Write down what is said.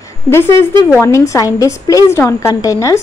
This is the warning sign displayed on containers.